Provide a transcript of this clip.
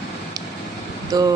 তো।